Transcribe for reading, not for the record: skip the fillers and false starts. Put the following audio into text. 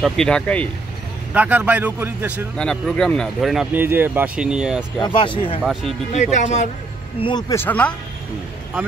সব কি ঢাকাই? ঢাকার বাইরেও করি, দেশের। না না, প্রোগ্রাম না, ধরেন আপনি এই যে বাঁশি নিয়ে আজকে আসছেন, বাঁশি, হ্যাঁ। বাঁশি বিক্রি করছেন। এটা আমার মূল পেশা না, আমি।